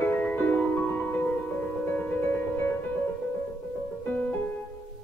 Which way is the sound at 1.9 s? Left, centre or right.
Left.